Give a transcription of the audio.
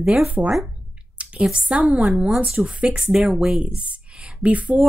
Therefore, if someone wants to fix their ways before